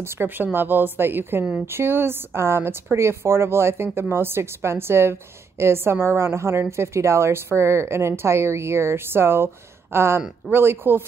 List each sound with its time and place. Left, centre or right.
0.0 s a woman's voice: right